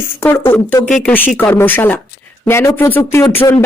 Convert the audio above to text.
ইফকোর উদ্যোগে কৃষি কর্মশালা, ন্যানো প্রযুক্তি ও ড্রোন।